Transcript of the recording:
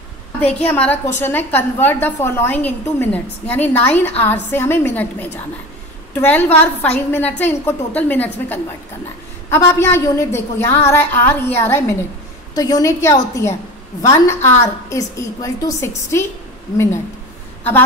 देखिए हमारा क्वेश्चन है convert the following into minutes, यानी 9 आवर्स से हमें मिनट में जाना है। 12 our 5 minute से इनको टोटल मिनट्स में कन्वर्ट करना है। अब आप यहाँ यूनिट देखो, यहाँ आ रहा है आवर, ये आ रहा है मिनट, तो यूनिट क्या होती है, 1 hour is equal to 60 minute. अब आप